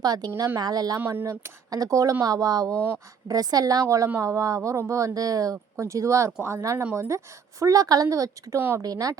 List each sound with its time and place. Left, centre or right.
0.0 s speech: right
0.3 s speech: right
0.6 s speech: right
0.9 s speech: right
1.7 s speech: right
2.2 s a woman's voice: right
3.8 s speech: right
7.6 s a woman's voice: right
8.0 s speech: right
8.5 s speech: right
8.8 s a woman's voice: right